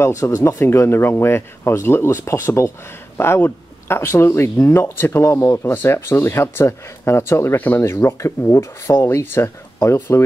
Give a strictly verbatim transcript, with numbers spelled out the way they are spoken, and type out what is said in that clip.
So there's nothing going the wrong way, or as little as possible. But I would absolutely not tip a lawnmower up unless I absolutely had to, and I totally recommend this Rocketwood four litre oil fluid.